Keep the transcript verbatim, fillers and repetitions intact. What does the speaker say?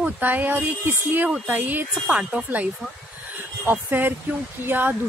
होता है और ये किस लिए होता है, ये it's a part of life. हाँ, अफेयर क्यों किया?